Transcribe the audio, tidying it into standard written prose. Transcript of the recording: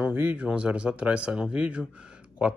Um vídeo, 11 horas atrás saiu um vídeo, 4